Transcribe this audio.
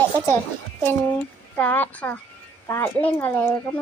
ก็จะเป็นการ์ดค่ะ การ์ดเล่นอะไรก็ไม่